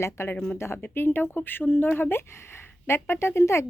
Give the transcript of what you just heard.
Black কালারের মধ্যে হবে। প্রিন্টটাও খুব সুন্দর হবে। ব্যাকপার্টটাও কিন্তু।